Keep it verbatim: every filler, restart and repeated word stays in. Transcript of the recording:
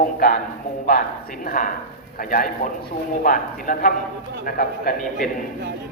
รงการหมู่บ้านศีลห้าขยายผลสู่หมู่บ้านศีลธรรมนะครับกันนี้เป็น